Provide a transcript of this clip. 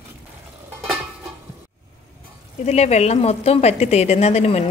ഇതിലെ വെള്ളം മൊത്തം പറ്റി തീരുന്നതിന് മുന്നേ.